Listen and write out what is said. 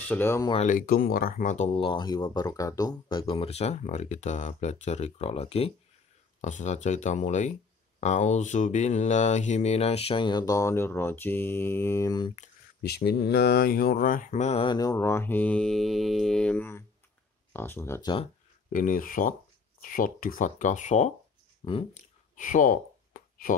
Assalamualaikum warahmatullahi wabarakatuh. Baik pemirsa, mari kita belajar Iqra lagi. Langsung saja kita mulai. A'udzu billahi minasyaitonir rajim. Bismillahirrahmanirrahim. Langsung saja. Ini sod, sod di fathah so, so, so.